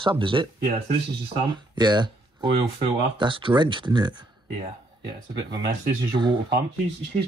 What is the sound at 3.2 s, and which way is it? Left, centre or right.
Speech, centre.